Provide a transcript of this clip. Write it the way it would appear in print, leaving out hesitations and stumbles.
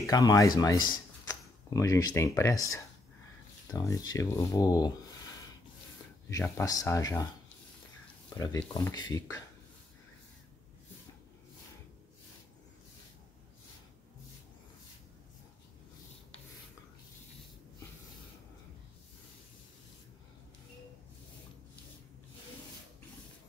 Ficar mais, mas como a gente tem pressa, então eu vou já passar já para ver como que fica.